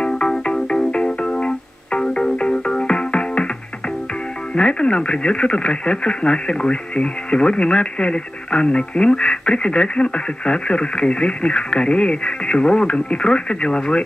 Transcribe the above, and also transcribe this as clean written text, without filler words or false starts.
На этом нам придется попрощаться с нашей гостьей. Сегодня мы общались с Анной Ким, председателем Ассоциации русскоязычных в Корее, филологом и просто деловой.